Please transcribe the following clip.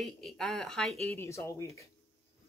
High 80s all week.